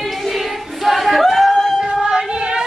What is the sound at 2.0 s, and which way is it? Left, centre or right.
Child singing, centre.